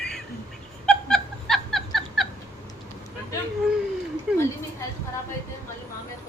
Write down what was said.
అంటే మళ్ళీ మీ హెల్త్ ఖరాబ్ అయితే మళ్ళీ మా మీద.